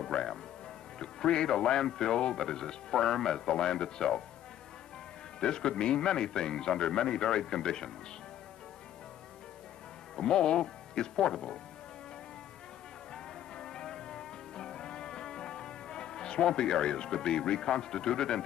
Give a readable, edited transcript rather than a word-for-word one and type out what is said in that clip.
Program to create a landfill that is as firm as the land itself. This could mean many things under many varied conditions. The mole is portable. Swampy areas could be reconstituted into